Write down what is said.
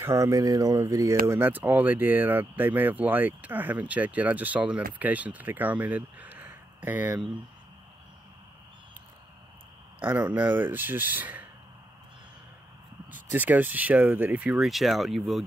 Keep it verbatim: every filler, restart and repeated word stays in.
Commented on a video, and that's all they did. I, they may have liked. I haven't checked it. I just saw the notifications that they commented, and I don't know. It's just, just goes to show that if you reach out, you will.